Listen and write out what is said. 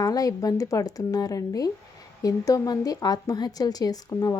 చాలా ఇబ్బంది పడుతున్నారండి. ఎంతోమంది ఆత్మహత్యలు చేసుకున్న.